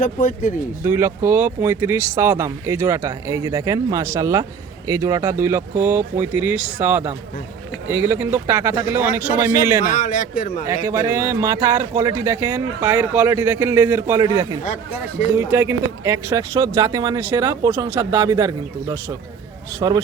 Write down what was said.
35। 2,35,000 চাওয়া দাম এই জোড়াটা। এই যে দেখেন মাশাআল্লাহ, এই জোড়াটা 2,35,000 চাওয়া দাম। এগুলো কিন্তু টাকা থাকলেও অনেক সময় মিলে না। মাল একের মাল, একেবারে মাথার কোয়ালিটি দেখেন, পায়ের কোয়ালিটি দেখেন, লেজের কোয়ালিটি দেখেন, একেবারে সেই। দুইটাই কিন্তু 100 100 জাতে মানে সেরা, প্রশংসার দাবিদার কিন্তু দর্শক। সর্ব।